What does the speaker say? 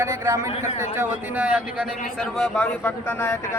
ग्रामीण कट्ट्याच्या वतीनं या ठिकाणी मी सर्व भाविक भक्तांना या ठिकाणी.